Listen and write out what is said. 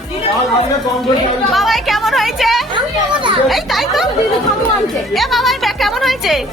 বাবাই কেমন হয়েছে? এই তাই তো। এ বাবাই কেমন হয়েছে?